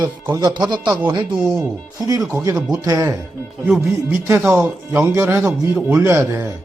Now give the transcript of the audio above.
거기가 터졌다고 해도 수리를 거기에서 못해. 요 밑에서 연결해서 위로 올려야 돼.